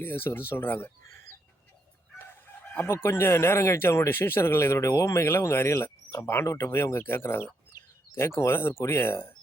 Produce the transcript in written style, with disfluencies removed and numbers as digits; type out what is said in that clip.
இயேசு கிறிஸ்து சொல்கிறாங்க. அப்போ கொஞ்சம் நேரம் கழித்து அவங்களுடைய சீஷர்கள் இதனுடைய ஓமைகளை அவங்க அறியலை. அப்போ ஆண்டவர்கிட்ட போய் அவங்க கேட்குறாங்க. கேட்கும்போது அதற்குரிய